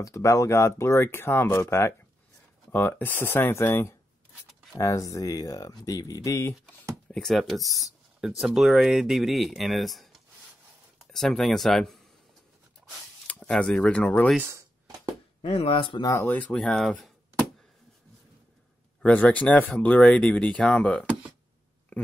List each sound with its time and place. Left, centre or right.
0.0 s speech: left
4.7 s speech: left
7.1 s speech: centre
13.3 s speech: centre
15.9 s speech: left
16.3 s speech: left
16.5 s speech: centre
19.0 s speech: left
21.9 s a sound: left